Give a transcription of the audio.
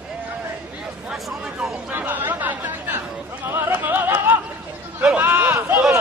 Solo, solo.